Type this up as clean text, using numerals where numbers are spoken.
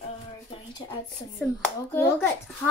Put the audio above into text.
We're going to add some yogurt.